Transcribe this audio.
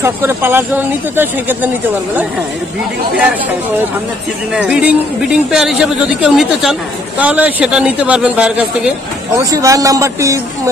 শখ করে পালার জন্য নিতে চায় সেক্ষেত্রে নিতে পারবে না? হ্যাঁ, ব্রিডিং পেয়ার সামনের সিজনে। ব্রিডিং পেয়ার হিসেবে যদি কেউ নিতে চান তাহলে সেটা নিতে পারবেন ভাইয়ের কাছ থেকে। অবশ্যই ভাইয়ের নাম্বারটি